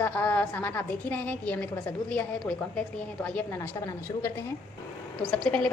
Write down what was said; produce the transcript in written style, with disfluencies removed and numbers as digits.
सामान आप देख ही रहे हैं कि ये हमने थोड़ा सा दूध लिया है, थोड़े कॉर्नफ्लेक्स लिए हैं। तो आइए अपना नाश्ता बनाना शुरू करते हैं। तो सबसे पहले।